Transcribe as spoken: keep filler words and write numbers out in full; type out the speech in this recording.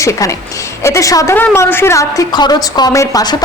সেখানে। এতে সাধারণ মানুষের আর্থিক খরচ কমের পাশাপাশি।